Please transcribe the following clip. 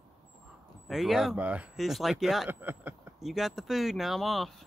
There you go. It's like, yeah, you got the food, now I'm off.